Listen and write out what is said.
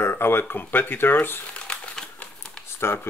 Our competitors start.